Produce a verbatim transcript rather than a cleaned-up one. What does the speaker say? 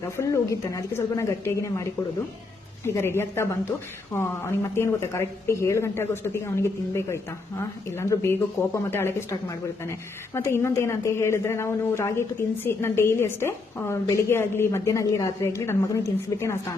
Full ಉಗಿತಾನೆ. ಅದಕ್ಕೆ ಸ್ವಲ್ಪ ನಾನು ಗಟ್ಟಿಯಾಗಿನೇ ಮಾಡಿ ಕೊಡೋದು. ಈಗ ರೆಡಿ ಆಗ್ತಾ ಬಂತು. ಅವನಿಗೆ ಮತ್ತೇನು ಗೊತ್ತಾ, ಕರೆಕ್ಟ್ ಏಳು ಗಂಟೆ ಆಗೋಷ್ಟೊತ್ತಿಗೆ ಅವನಿಗೆ ತಿನ್ಬೇಕಾಯ್ತಾ, ಇಲ್ಲಾಂದ್ರೆ ಬೇಗ ಕೋಪ ಮತ್ತೆ ಅಳಕ್ಕೆ ಸ್ಟಾರ್ಟ್ ಮಾಡ್ಬಿಡ್ತಾನೆ. ಮತ್ತೆ ಇನ್ನೊಂದೇನಂತ ಹೇಳಿದ್ರೆ, ನಾವು ರಾಗಿ ಹಿಟ್ಟು ತಿನ್ನಿಸಿ, ನಾನು ಡೈಲಿ ಅಷ್ಟೇ, ಬೆಳಿಗ್ಗೆ ಆಗಲಿ, ಮಧ್ಯಾಹ್ನ ಆಗಲಿ, ರಾತ್ರಿ ಆಗಲಿ ನನ್ನ ಮಗನಿಗೆ ತಿನ್ನಿಸ್ಬಿಟ್ಟೆ ನಾನು ಸ್ನಾನ.